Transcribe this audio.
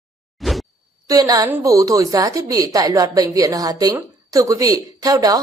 Tuyên án vụ thổi giá thiết bị tại loạt bệnh viện ở Hà Tĩnh. Thưa quý vị, theo đó,